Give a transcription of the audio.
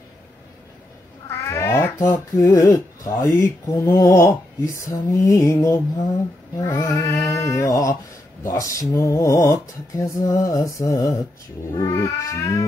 叩く太鼓の勇みごま、だしの竹笹ちょうちん。